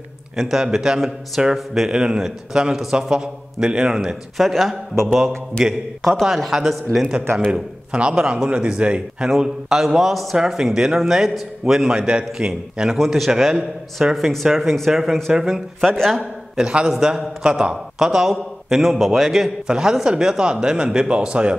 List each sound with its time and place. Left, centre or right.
0.4 s speech: centre
4.4 s a man's voice: centre
7.5 s a man's voice: centre
9.3 s a man's voice: centre
11.9 s speech: centre
12.9 s a man's voice: centre
16.2 s a man's voice: centre